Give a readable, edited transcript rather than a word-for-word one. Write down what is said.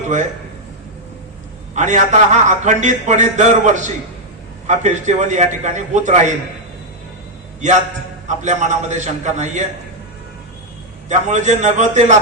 होतोय आणि आता हा अखंडितपणे दरवर्षी हा फेस्टिवल या ठिकाणी होत राहील, यात आपल्या मनामध्ये शंका नाहीये. त्यामुळे जे नवं ते.